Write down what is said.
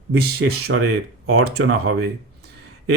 বিশ্বেশ্বরের অর্চনা হবে।